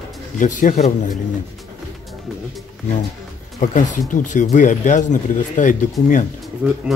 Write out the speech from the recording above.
Для всех равна или нет? Нет. Ну, по Конституции вы обязаны предоставить документ. Вы